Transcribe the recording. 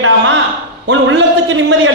வேண்டாமா? உன் உள்ளத்துக்கு நிம்மதி.